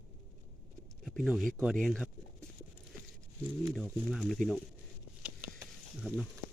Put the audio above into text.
ครับพี่น้อง เห็ดกอแดงครับ อุ้ย ดอกงามเลยพี่น้อง นะครับเนาะ